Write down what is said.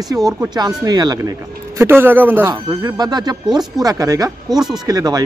किसी और को चांस नहीं है लगने का। फिट हो जाएगा बंदा। हाँ, तो फिर बंदा जब कोर्स पूरा करेगा, कोर्स उसके लिए दवाई।